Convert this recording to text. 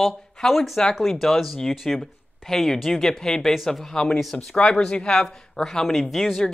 How exactly does YouTube pay you? Do you get paid based off of how many subscribers you have or how many views you're